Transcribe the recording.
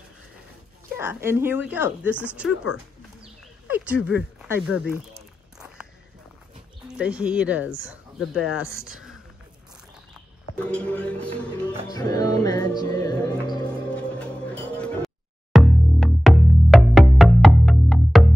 Yeah, and here we go. This is Trooper. Hi, Trooper. Hi, Bubby. Fajitas, the best. Trail Magic.